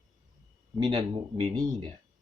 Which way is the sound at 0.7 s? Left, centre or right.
Right.